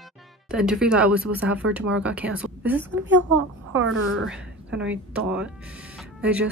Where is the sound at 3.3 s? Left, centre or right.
Right.